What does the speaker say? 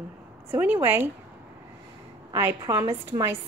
So anyway, I promised myself.